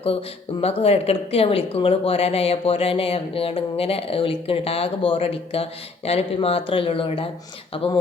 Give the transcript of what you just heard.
ഉമ്മാക്ക് ഇടയ്ക്കിടയ്ക്ക് ഞാൻ വിളിക്കും, നിങ്ങൾ പോരാനായ പോരാനായ പറഞ്ഞുകൊണ്ട് ഇങ്ങനെ വിളിക്കുന്നുണ്ട്. ആകെ ബോറടിക്കുക. ഞാനിപ്പോൾ മാത്രമല്ലേ ഉള്ളൂ ഇവിടെ. അപ്പോൾ.